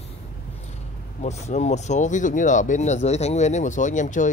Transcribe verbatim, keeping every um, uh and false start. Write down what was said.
Một một số ví dụ như là ở bên dưới Thái Nguyên ấy, một số anh em chơi.